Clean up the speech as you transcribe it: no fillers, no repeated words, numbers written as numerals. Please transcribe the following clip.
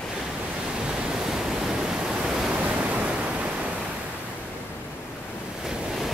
(no speech)